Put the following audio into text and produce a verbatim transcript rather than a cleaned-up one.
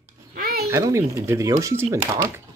Hi. I don't even, did the Yoshis even talk?